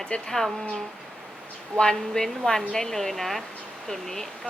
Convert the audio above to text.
จะทำ วันเว้นวันได้เลยนะส่วนนี้ก็